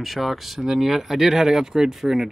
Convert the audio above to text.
Shocks, and then I did have to upgrade for an